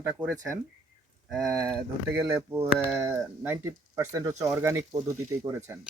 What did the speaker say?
করেছেন, ধরতে গেলে 90% হচ্ছে অর্গানিক পদ্ধতিতেই করেছেন।